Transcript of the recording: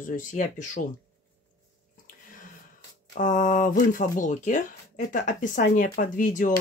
Я пишу в инфоблоке, это описание под видео.